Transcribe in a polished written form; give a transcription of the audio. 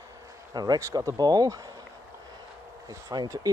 And Rex got the ball. He's trying to